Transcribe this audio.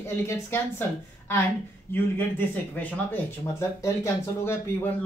L gets cancelled and you will get this equation of H. मतलब L cancel हो गया, P1.